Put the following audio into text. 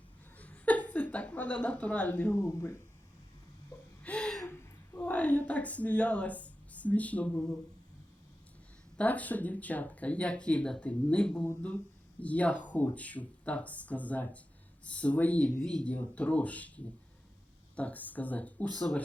Так в мене натуральні губи. Ой, я так сміялась, смішно було. Так що, дівчатка, я кидати не буду. Я хочу, так сказати, свої відео трошки, так сказати, усовершенствувати.